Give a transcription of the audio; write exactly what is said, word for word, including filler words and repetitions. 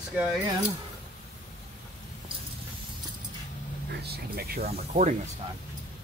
This guy in. I just had to make sure I'm recording this time.